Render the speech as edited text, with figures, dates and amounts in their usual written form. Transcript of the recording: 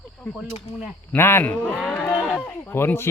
ขนลุกมึงเนี่ย นั่นขน